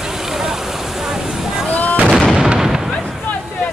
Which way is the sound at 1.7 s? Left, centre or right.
Left.